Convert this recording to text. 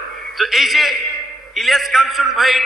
তো এই যে ইলিয়াস কাঞ্চন ভাই।